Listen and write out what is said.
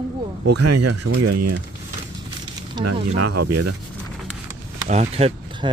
我看一下什么原因？那你拿好别的。啊，开太。